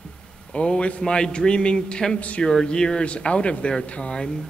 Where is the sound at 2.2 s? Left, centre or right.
Left.